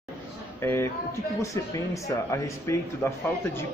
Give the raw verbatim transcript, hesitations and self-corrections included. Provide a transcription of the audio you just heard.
É, o que que você pensa a respeito da falta de